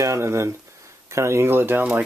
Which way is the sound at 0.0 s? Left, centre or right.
Right.